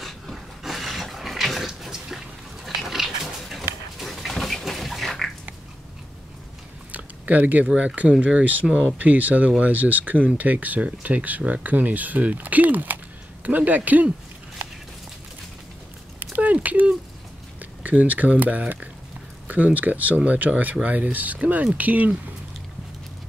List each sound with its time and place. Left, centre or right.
0.0 s dog: centre
6.9 s speech: right
16.2 s a sound: right
16.6 s speech: right